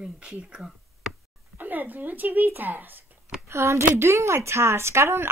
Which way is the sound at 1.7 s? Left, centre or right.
Right.